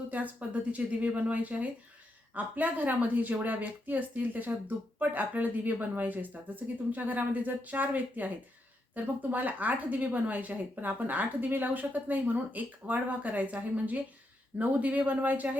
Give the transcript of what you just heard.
त्याच पद्धतीचे दिवे बनवायचे आहेत. आपल्या घरामध्ये जेवढ्या व्यक्ती असतील त्याच्या दुप्पट आपल्याला दिवे बनवायचे असतात. जसं की तुमच्या घरामध्ये जर 4 व्यक्ती आहेत तर मग तुम्हाला 8 दिवे बनवायचे आहेत, पण आपण 8 दिवे लावू शकत नाही, म्हणून एक वाढवा करायचा आहे, म्हणजे 9 दिवे बनवायचे आहेत.